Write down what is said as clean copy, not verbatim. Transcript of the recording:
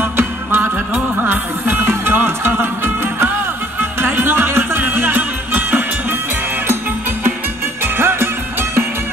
มาเถอะโนมา ชอบชอบ ไหนควงเอวสักหนึ่งที